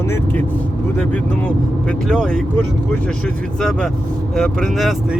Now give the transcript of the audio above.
Нитки буде бідному петля, і кожен хоче щось від себе принести.